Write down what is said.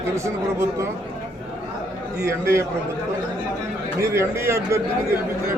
తెలిసిన ప్రభుత్వం ఈ ఎన్డీఏ ప్రభుత్వం. మీరు ఎన్డీఏ అభ్యర్థిని గెలిపించిన.